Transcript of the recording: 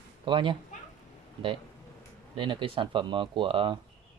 Các bác nhé. Đấy. Đây là cái sản phẩm của.